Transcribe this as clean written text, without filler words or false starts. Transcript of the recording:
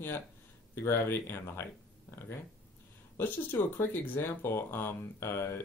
At the gravity and the height. Okay, let's just do a quick example.